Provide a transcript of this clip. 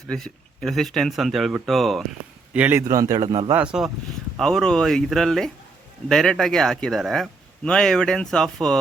Resistance ಅಂತ ಹೇಳ್ಬಿಟ್ಟು ಹೇಳಿದ್ರು ಅಂತ ಹೇಳಿದ್ನಲ್ವಾ? ಸೊ ಅವರು ಇದರಲ್ಲಿ ಡೈರೆಕ್ಟಾಗಿ ಹಾಕಿದ್ದಾರೆ, no evidence of.